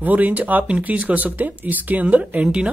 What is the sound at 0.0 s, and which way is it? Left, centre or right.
Speech, right.